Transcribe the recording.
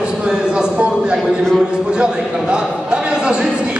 To jest za sport, jakby nie było niespodzianek, prawda? Damian Zarzycki.